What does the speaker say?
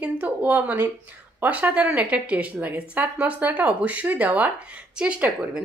কিন্তু মানে অসাধারণ একটা টেস্ট লাগে। চাট মশলাটা অবশ্যই দেওয়ার চেষ্টা করবেন।